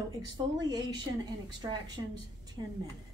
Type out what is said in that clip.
Exfoliation and extractions, 10 minutes.